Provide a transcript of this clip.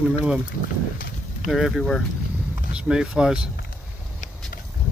In the middle of them. They're everywhere. There's mayflies.